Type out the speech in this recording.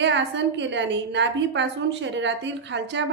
हे आसन केल्याने नाभीपासून शरीरातील खालच्या.